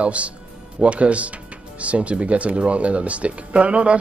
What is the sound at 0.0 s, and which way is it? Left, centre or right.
Speech, right.